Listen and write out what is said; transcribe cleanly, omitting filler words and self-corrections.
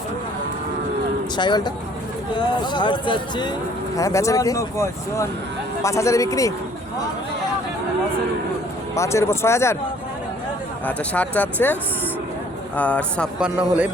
সাইওয়ালটা? 60 চাচ্ছি। হ্যাঁ, বেচা বিক্রি? 54। 5,000-এ বিক্রি? পাঁচের উপর 6,000। আচ্ছা, 60 চাচ্ছে আর 56 হলে।